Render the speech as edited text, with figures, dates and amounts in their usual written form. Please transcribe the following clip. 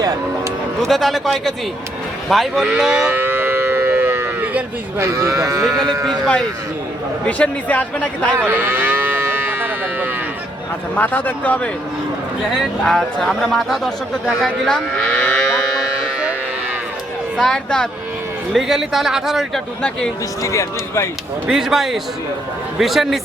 দুধে তাহলে কয় কেজি? ভাই বললো লিগেল 20-22 দুধ আছে। লিগালি 20-22, 20-এর নিচে আসবে নাকি তাই বলে? আচ্ছা, মাথা দেখতে হবে। আচ্ছা, আমরা মাথা দর্শকদের দেখাই দিলাম। 4 দাঁত লিগালি তাহলে 18 লিটার দুধ নাকি? 20 লিটার, 20-22। 20-22, 20-এর নিচে।